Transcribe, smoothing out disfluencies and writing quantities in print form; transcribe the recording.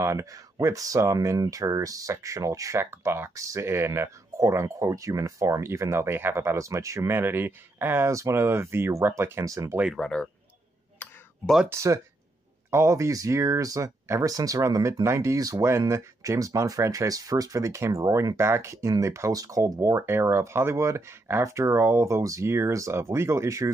With some intersectional checkbox in quote-unquote human form, even though they have about as much humanity as one of the replicants in Blade Runner. But all these years, ever since around the mid-90s when James Bond franchise first really came roaring back in the post-Cold War era of Hollywood, after all those years of legal issues